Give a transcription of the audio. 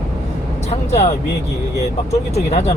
창자 위액이 이게 막 쫄깃쫄깃하잖아.